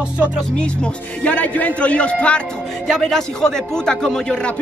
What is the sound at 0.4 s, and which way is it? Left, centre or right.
A man's voice, centre.